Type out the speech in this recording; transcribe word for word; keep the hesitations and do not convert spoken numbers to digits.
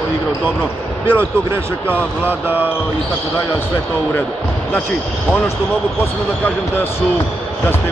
Igrao dobro. Bilo je tu grešaka, Vlada i tako dalje, ali sve to u redu. Znači, ono što mogu posebno da kažem da su, da ste